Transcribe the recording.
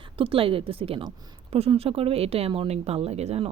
তুতলাই যাইতেছি কেন? প্রশংসা করবে, এটাই আমার অনেক ভালো লাগে জানো।